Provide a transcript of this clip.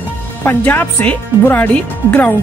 पंजाब से बुराड़ी ग्राउंड।